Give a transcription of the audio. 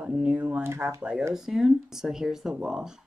New Minecraft Lego soon. So here's the wolf.